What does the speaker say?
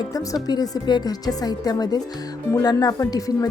एकदम सोपी रेसिपी आहे, घरच्या साहित्यामध्येच मुलांना आपण टिफिनमध्ये.